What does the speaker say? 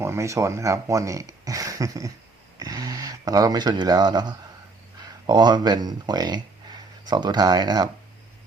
หวยไม่ชนครับวันนี้ มันก็ต้องไม่ชนอยู่แล้วเนาะ เพราะว่ามันเป็นหวย สองตัวท้ายนะครับ